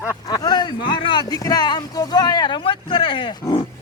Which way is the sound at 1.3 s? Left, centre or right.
Left.